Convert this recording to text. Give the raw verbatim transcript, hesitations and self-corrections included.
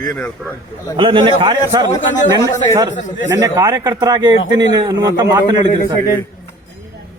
ಏನ್ ಹೇಳ್ತಾರೆ ಹಂಗೆ. ಅಲ್ಲ, ನಿನ್ನೆ ಕಾರ್ಯ ಸರ್ ನಿನ್ನೆ ಸರ್ ನಿನ್ನೆ ಕಾರ್ಯಕರ್ತರಾಗಿ ಇರ್ತೀನಿ ಅನ್ನುವಂತ ಮಾತನ್ನು ಹೇಳಿದ್ರಿ ಸರ್.